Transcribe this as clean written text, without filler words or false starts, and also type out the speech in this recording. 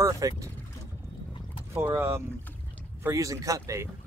Perfect for using cut bait.